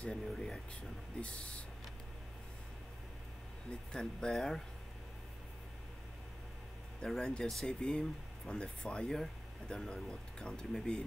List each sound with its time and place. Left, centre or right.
0.0 s speech: centre
1.2 s speech: left
3.7 s speech: centre
7.0 s speech: centre